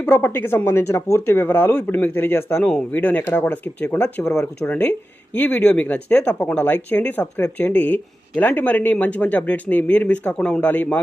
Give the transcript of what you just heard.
ఈ ప్రాపర్టీకి సంబంధించిన పూర్తి వివరాలు ఇప్పుడు మీకు తెలియజేస్తాను. వీడియోని ఎక్కడా కూడా స్కిప్ చేయకుండా చివరి వరకు చూడండి. ఈ వీడియో మీకు నచ్చితే తప్పకుండా లైక్ చేయండి, సబ్స్క్రైబ్ చేయండి. ఇలాంటి మరిన్ని మంచి మంచి అప్డేట్స్ని మీరు మిస్ కాకుండా ఉండాలి, మా